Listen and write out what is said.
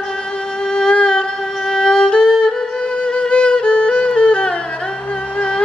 (no speech)